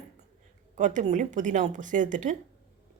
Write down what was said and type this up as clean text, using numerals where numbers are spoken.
கொத்தமல்லியும் புதினாவும் சேர்த்துட்டு.